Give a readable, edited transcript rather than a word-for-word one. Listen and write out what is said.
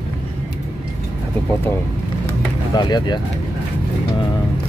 Satu botol. Kita lihat ya.